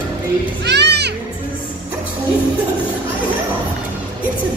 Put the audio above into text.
Amazing experiences? Actually, I have. It's a